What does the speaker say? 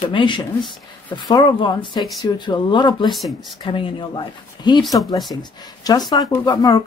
Affirmations, the Four of Wands takes you to a lot of blessings coming in your life. Heaps of blessings. Just like we've got